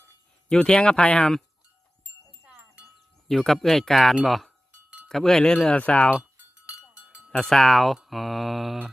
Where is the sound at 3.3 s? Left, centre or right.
Centre.